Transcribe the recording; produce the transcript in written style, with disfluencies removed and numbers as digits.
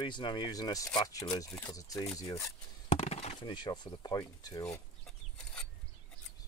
The reason I'm using a spatula is because it's easier to finish off with a pointing tool.